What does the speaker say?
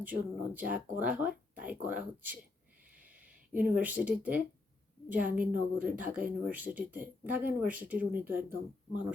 জন্য যা করা হয় তাই করা হচ্ছে। ইউনিভার্সিটিতে, জাহাঙ্গীরনগরে, ঢাকা ইউনিভার্সিটিতে, ঢাকা ইউনিভার্সিটির উনি তো একদম।